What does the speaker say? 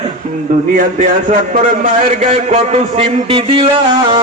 দুনিয়াতে আসার পরে মায়ের গায়ে কত সিমটি দিলাম।